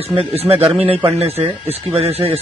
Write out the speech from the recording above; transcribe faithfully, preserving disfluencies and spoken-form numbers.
इसमें इसमें गर्मी नहीं पड़ने से इसकी वजह से।